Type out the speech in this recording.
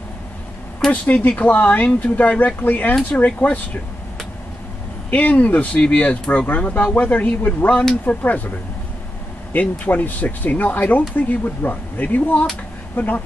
Christie declined to directly answer a question in the CBS program about whether he would run for president in 2016. No, I don't think he would run. Maybe walk, but not.